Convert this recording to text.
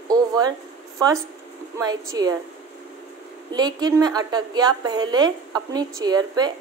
Over first my chair, लेकिन मैं अटक गया पहले अपनी चेयर पे।